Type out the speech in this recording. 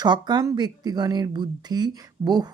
সকাম ব্যক্তিগণের বুদ্ধি বহু।